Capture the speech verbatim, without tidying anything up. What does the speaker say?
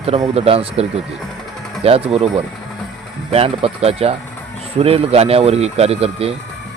मंत्रमुग्ध डान्स करीत होते. त्याचबरोबर बँड पथकाच्या सुरेल गाण्यावरही कार्यकर्ते.